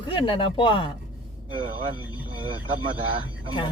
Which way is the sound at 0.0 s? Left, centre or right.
Centre.